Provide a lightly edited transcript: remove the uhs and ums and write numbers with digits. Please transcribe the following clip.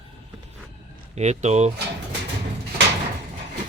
Ito.